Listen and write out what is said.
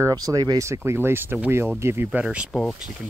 Europe, so they basically lace the wheel, give you better spokes. You can